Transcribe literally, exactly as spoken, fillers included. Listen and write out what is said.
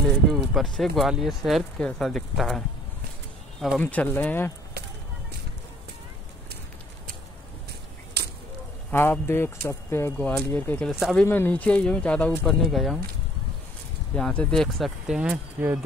के ऊपर से ग्वालियर शहर कैसा दिखता है। अब हम चल रहे हैं, आप देख सकते हैं ग्वालियर के किले से। अभी मैं नीचे ही हूँ, ज़्यादा ऊपर नहीं गया हूँ। यहाँ से देख सकते हैं ये।